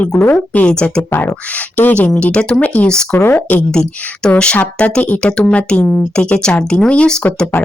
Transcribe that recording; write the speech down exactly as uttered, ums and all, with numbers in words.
Glow পেয়ে যেতে পারো। এই রেমেডিটা তোমরা ইউজ করো একদিন, তো সপ্তাহে এটা তোমরা তিন থেকে চার দিনও ইউজ করতে পারো।